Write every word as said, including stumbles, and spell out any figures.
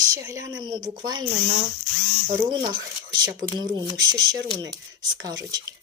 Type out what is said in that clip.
Ще глянемо буквально на рунах, хоча б одну руну, що ще руни скажуть.